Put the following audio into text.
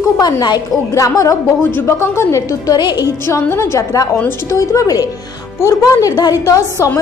କୁମାର ନାୟକ ଓ ଗ୍ରାମର ବହୁ ଯୁବକଙ୍କ ନେତୃତ୍ୱରେ ଏହି ଚନ୍ଦନ ଯାତ୍ରା ଅନୁଷ୍ଠିତ ହୋଇଥିବା ବେଳେ ପୂର୍ବ ନିର୍ଦ୍ଧାରିତ ସମୟ।